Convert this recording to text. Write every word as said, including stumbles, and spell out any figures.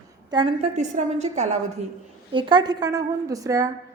त्यानंतर तिसरा म्हणजे कालावधी. एका ठिकाणाहून दुसऱ्या.